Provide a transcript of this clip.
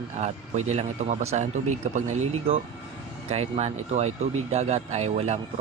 At pwede lang ito mabasa ng tubig kapag naliligo. Kahit man ito ay tubig dagat ay walang